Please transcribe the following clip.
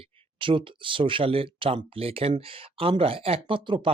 Truth সোশ্যালে Trump লেখেন, আমরা একমাত্র।